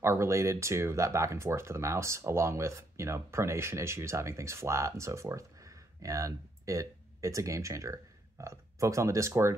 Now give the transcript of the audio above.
are related to that back and forth to the mouse, along with, you know, pronation issues, having things flat and so forth. And it's a game changer. Folks on the Discord